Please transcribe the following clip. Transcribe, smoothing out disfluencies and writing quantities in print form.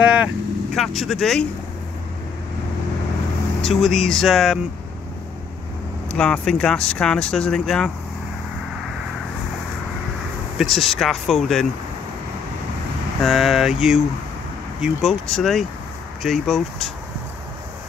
Catch of the day. Two of these laughing gas canisters, I think they are. Bits of scaffolding. U bolts, are they? J bolt.